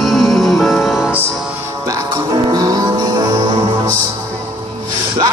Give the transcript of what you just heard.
Back on my knees.